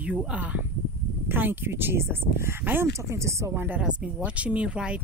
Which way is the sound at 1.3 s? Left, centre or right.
Right.